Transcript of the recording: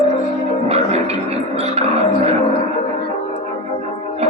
मैं बेटी की मुस्कान में।